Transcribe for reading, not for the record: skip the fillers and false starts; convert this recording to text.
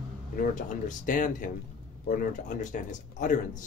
In order to understand him, or in order to understand his utterance.